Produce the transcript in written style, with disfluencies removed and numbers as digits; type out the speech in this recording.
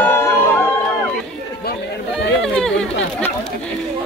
Ba, may ano ba tayo? May buwan pa.